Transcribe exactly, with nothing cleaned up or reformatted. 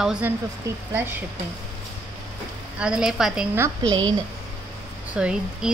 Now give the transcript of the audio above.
Thousand fifty plus shipping. அதிலே பார்த்தீங்கன்னா plain. So இது.